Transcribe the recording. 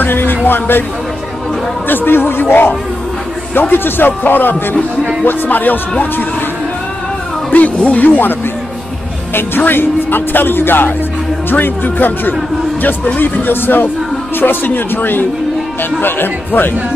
Anyone, baby. Just be who you are. Don't get yourself caught up in what somebody else wants you to be. Be who you want to be. And dreams, I'm telling you guys, dreams do come true. Just believe in yourself, trust in your dream, and pray.